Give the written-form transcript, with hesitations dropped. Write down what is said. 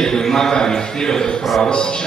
Ногами вперед и вправо сейчас.